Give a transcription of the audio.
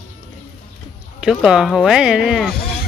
Chú có hồ ấy đi.